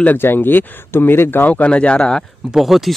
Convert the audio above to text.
लग जाएंगे तो मेरे गांव का नज़ारा बहुत ही।